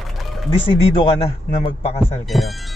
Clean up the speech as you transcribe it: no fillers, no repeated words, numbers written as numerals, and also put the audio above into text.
Desidido ka na na magpakasal kayo.